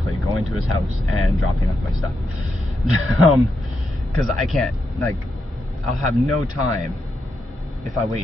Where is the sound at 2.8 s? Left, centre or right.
Centre.